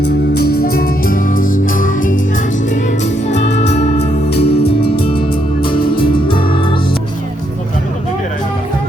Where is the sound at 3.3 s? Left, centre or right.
Left.